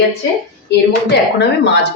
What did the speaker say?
গেছে। এর মধ্যে এখন আমি মাছ।